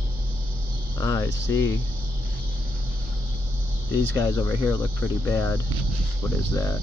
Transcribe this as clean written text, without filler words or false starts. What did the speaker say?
I see. These guys over here look pretty bad. What is that?